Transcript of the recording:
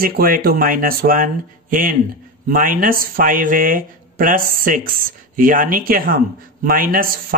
Equal to -1 in -5a plus 6, यानी कि हम माइनस।